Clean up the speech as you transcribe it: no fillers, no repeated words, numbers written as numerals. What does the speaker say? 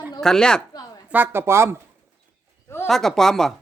ขั้นแรกฟักกระป๋อม ฟักกระป๋อมบ่